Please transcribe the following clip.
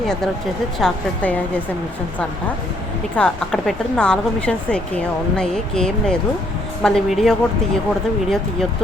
ఎదురు వచ్చేసి చాక్లెట్ తయారు చేసే మిషన్స్ అంట. ఇక అక్కడ పెట్టిన 4 మిషన్స్ ఉన్నాయి, ఏం లేదు. మళ్ళీ వీడియో కూడా తీయకూడదు, వీడియో తీయొద్దు.